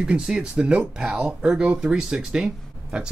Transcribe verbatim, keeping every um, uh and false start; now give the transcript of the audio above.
You can see it's the NotePal Ergo three sixty. That's